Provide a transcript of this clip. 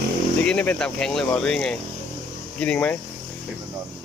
จะกินให้เป็นตับแข็งเลยบอกหรือยังไง กินอีกไหม นอน